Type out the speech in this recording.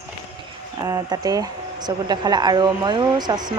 তাতে চকুত দেখালে আৰু ময়ো চশমা।